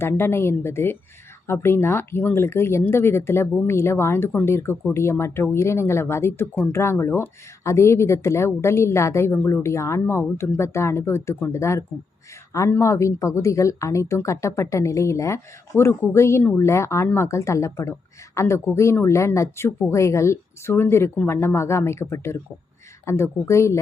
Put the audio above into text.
தண்டனை என்பது அப்படின்னா, இவங்களுக்கு எந்த விதத்தில் பூமியில் வாழ்ந்து கொண்டு இருக்கக்கூடிய மற்ற உயிரினங்களை வதைத்து கொன்றாங்களோ அதே விதத்தில் உடல் இல்லாத இவங்களுடைய ஆன்மாவும் துன்பத்தை அனுபவித்து கொண்டு தான் இருக்கும். ஆன்மாவின் பகுதிகள் அனைத்தும் கட்டப்பட்ட நிலையில் ஒரு குகையின் உள்ள ஆன்மாக்கள் தள்ளப்படும். அந்த குகையின் உள்ள நச்சு புகைகள் சூழ்ந்திருக்கும் வண்ணமாக அமைக்கப்பட்டிருக்கும். அந்த குகையில்.